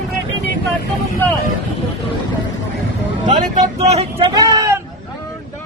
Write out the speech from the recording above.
రెడ్డి, నీకు అర్థముందా? దళిత ద్రోహి జగన్.